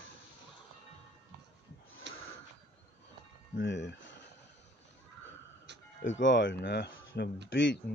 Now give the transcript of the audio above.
Nee. Egal, ne? Dann beten.